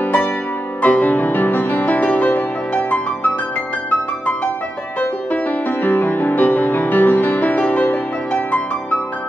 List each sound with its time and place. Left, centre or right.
0.0 s music: left
5.3 s music: left